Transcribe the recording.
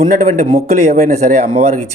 ఉన్నటువంటి మొక్కులు ఏవైనా సరే అమ్మవారికి.